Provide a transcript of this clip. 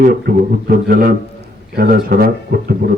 October উত্তর জেলার খেদাছড়ার কর্তব্যরত।